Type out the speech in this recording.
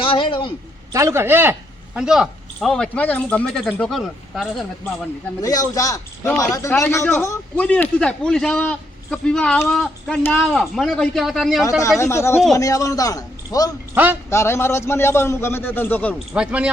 જા હેડ આમ. ચાલુ કર. એ અને જો હવે વચમાં છે ને હું ગમે તે ધંધો કરું ને, તારે છે ને વચમાં આવવાનું નહીં. નહીં આવું, જા. મારા જો, તારે જો ધંધામાં આવતો હો. કોઈ બી વસ્તુ થાય, પોલીસ આવે કે પીવા આવે કે ના આવે, મને કઈ કહેવા તાર નહીં આવતા, પણ તારે કહી દીધું મારા વચમાં નહીં આવવાનું તાણ હો. હા. તારે મારા વચમાં નહીં આવવાનું, હું ગમે તે ધંધો કરું. વચમાં નહીં.